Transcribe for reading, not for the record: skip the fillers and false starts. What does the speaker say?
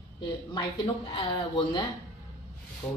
Thì may cái nút quần á.